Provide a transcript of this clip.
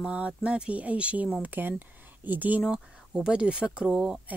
ما في أي شيء ممكن يدينه، وبدوا يفكروا.